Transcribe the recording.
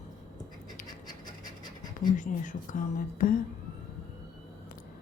Później szukamy P.